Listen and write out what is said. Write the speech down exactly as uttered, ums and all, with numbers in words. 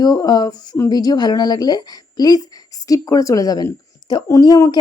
Video ভালো না লাগলে প্লিজ স্কিপ করে চলে যাবেন। তো উনি আমাকে।